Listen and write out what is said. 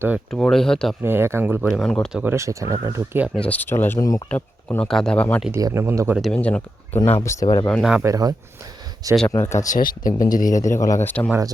একটু বড়ই হয়, তো আপনি এক আঙ্গুল পরিমাণ গর্ত করে সেখানে আপনি ঢুকিয়ে আপনি জাস্ট চলে আসবেন। মুখটা কোনো কাদা বা মাটি দিয়ে আপনি বন্ধ করে দেবেন যেন কেউ না বুঝতে পারে বা না বের হয়। শেষ, আপনার কাজ শেষ। দেখবেন যে ধীরে ধীরে কলা গাছটা মারা যাবে।